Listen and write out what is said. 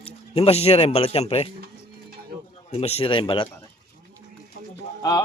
Di ba sisira yung balat yan, pre? Di ba sisira yung balat? Ah.